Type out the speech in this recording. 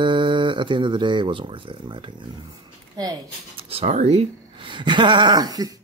At the end of the day, it wasn't worth it, in my opinion. Hey. Sorry.